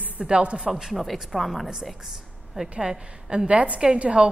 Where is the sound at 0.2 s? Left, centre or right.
Right.